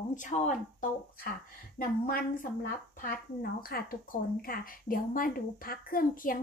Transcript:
ช้อนโต๊ะค่ะ น้ำมันสำหรับผัดเนาะค่ะทุกคนค่ะ เดี๋ยวมาดูผักเครื่องเคียง